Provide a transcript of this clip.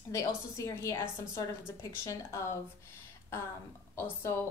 They also see her here as some sort of a depiction of also